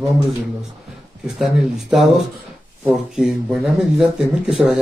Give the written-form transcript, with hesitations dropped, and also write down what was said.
Nombres de los que están enlistados, porque en buena medida temen que se vaya.